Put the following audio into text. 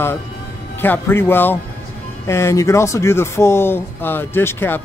cap pretty well. And you can also do the full dish cap.